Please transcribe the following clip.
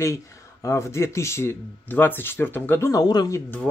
В 2024 году на уровне